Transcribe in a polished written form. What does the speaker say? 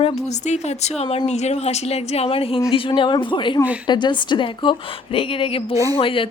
তোমরা বুঝতেই পারছো আমার নিজেরও হাসি লাগছে। আমার হিন্দি শুনে আমার বরের মুখটা জাস্ট দেখো, রেগে রেগে বোম হয়ে যাচ্ছে।